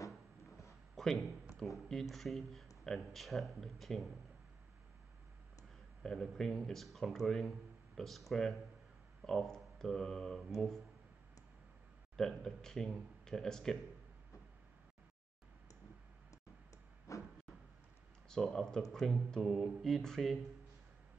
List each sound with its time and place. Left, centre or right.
0.9 s a sound: centre
1.9 s speech: centre
6.0 s speech: centre
12.2 s speech: centre
17.1 s a sound: left
18.3 s speech: centre